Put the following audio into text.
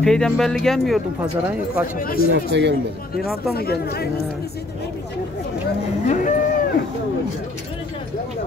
Peyden belli gelmiyordun pazara. Kaç hafta? Bir hafta gelmedi. Bir hafta mı gelmedin? He.